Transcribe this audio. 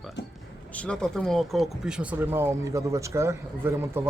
3 lata temu około kupiliśmy sobie małą niewiadóweczkę, wyremontowaliśmy.